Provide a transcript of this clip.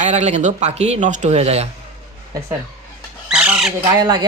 গায়ে রাখলে কিন্তু পাখি নষ্ট হয়ে যায়। দেখছেন, খাবার যদি গায়ে লাগে।